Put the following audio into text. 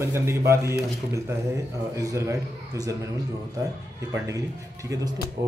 Open करने के बाद ये हमको मिलता है user guide, user manual जो होता है ये पढ़ने के लिए, ठीक है दोस्तों।